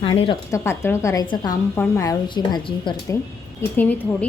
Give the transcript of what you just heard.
आणि रक्त पातळ करायचं काम पण माळूची भाजी करते. इथे मी थोडी.